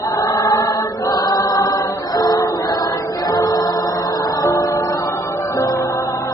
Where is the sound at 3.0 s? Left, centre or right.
Left.